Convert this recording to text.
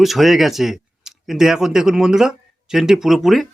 Loose হয়ে গেছে। কিন্তু এখন দেখুন বন্ধুরা, চেনটি পুরোপুরি।